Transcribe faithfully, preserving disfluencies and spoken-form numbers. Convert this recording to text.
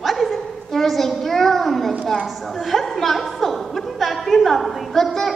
What is it? There's a girl in the castle. Bless my soul, wouldn't that be lovely? But there